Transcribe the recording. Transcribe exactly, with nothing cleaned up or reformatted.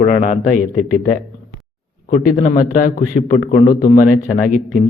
ಕೊಡೋಣ ಅಂತ ಎತ್ತಿಟ್ಟಿದ್ದೆ. ಕೊಟ್ಟಿದ್ದನ್ನ ಮಾತ್ರ ಖುಷಿ ಪಟ್ಕೊಂಡು ತುಂಬಾ ಚೆನ್ನಾಗಿ ತಿಂತ.